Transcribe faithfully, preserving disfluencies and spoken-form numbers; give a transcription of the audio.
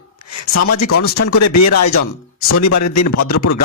সামাজিক অনুষ্ঠান করে বিয়ের আয়োজন। শনিবারের দিন ভদ্রপুর।